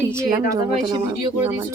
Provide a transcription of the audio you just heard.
ছিলাম যে মতো নামার।